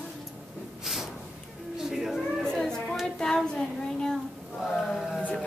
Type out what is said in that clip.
She doesn't know. It says 4,000 right now.